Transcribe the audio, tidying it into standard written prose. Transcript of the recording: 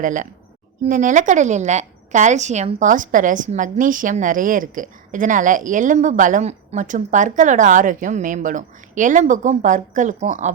இந்த நிலக்கடலையில் calcium, phosphorus, magnesium நிறைய இருக்குது. இதனால் எலும்பு பலம் மற்றும் பற்களோட ஆரோக்கியம் மேம்படும். எலும்புக்கும் பற்களுக்கும்.